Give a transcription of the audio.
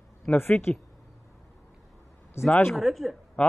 На Фики. Знаеш го? Наред ли? А?